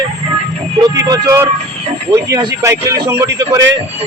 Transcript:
প্রতি বছর ঐতিহাসিক বাইক র্যালি সংগঠিত করে।